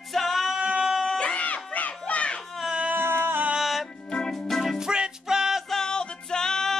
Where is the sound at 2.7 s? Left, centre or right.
Right.